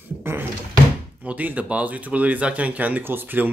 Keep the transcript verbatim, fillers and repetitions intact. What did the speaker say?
O değil de bazı YouTuber'ları izlerken kendi cosplay'imi